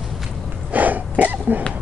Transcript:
(no speech)